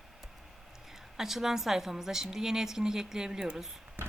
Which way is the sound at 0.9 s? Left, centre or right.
Centre.